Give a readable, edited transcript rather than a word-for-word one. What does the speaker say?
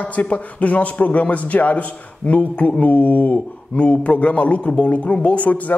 Participa dos nossos programas diários no programa Lucro Bom, Lucro no Bolso, 8:00.